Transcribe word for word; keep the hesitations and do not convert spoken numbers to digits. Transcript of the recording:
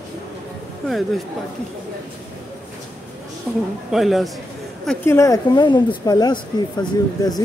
Olha, dois aqui. O palhaço. Aquilo é, como é o nome dos palhaços que fazia o desenho?